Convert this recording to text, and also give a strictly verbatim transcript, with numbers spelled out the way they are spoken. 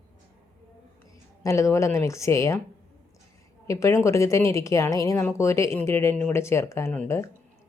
നല്ലതുപോലെ ഒന്ന് മിക്സ് ചെയ്യാം. ഇപ്പോഴും കുറുകി തന്നെ ഇരിക്കുകയാണ്. ഇനി നമുക്കൊരു ഇൻഗ്രീഡിയൻറ്റും കൂടെ ചേർക്കാനുണ്ട്.